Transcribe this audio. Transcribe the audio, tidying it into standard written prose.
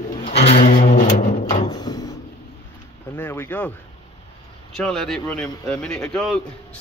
And there we go. Charlie had it running a minute ago.